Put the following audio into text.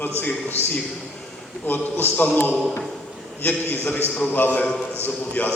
Цих всіх установ, які зареєстрували зобов'язання.